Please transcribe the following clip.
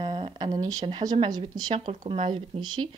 أنا نيشان حاجة ما عجبتنيش نقول لكم ما عجبتنيش.